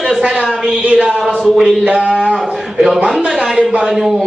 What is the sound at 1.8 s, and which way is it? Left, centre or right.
Speech, right.